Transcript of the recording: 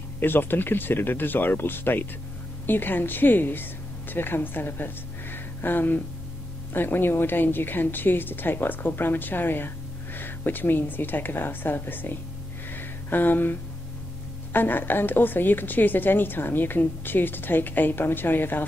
is often considered a desirable state. You can choose to become celibate. Like when you're ordained, you can choose to take what's called brahmacarya, which means you take a vow of celibacy. And also, you can choose at any time. You can choose to take a brahmacharya vow.